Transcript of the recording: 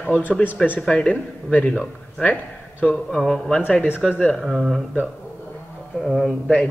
Also be specified in Verilog, right? So once I discuss the